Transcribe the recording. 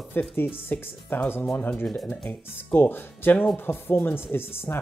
56,108 score. General performance is snappy.